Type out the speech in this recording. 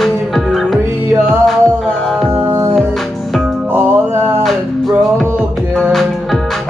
To realize all that is broken.